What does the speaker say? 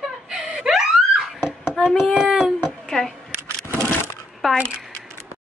Let me in. Okay. Bye.